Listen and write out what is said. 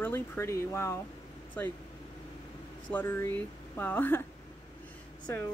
Really pretty, wow. It's like fluttery, wow. So